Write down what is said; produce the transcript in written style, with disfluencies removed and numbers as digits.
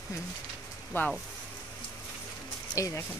Wow, এই দেখেন।